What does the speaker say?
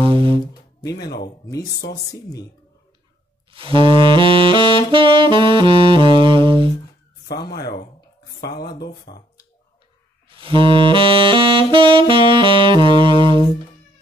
Mi menor, Mi, Sol, Si, Mi. Fá maior, Fá, Lá, Dó, Fá.